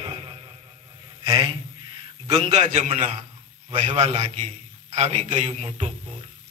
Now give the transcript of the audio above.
હે ગંગા જમના વહેવા લાગી, આવી ગયું મોટું પૂર.